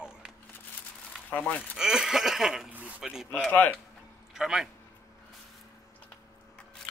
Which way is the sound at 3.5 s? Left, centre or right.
Left.